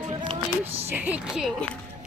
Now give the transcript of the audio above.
Literally shaking.